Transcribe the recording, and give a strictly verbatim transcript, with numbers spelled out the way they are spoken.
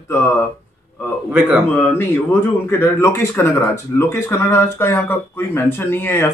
विक्रम। नहीं, वो जो उनके लोकेश कनगराज, लोकेश कनगराज का यहाँ का कोई मेंशन नहीं है या।